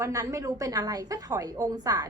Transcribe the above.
วันนั้นไม่รู้เป็นอะไรก็ถอยองศา